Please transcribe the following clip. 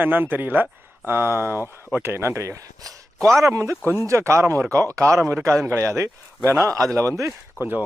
என்னன்னு தெரியல. ஓகே, நன்றி. காரம் வந்து கொஞ்சம் காரம் இருக்கும், காரம் இருக்காதுன்னு கிடையாது. வேணா அதில் வந்து கொஞ்சம்.